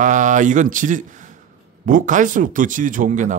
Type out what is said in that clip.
이건 질이 뭐 갈수록 더 질이 좋은 게 나와.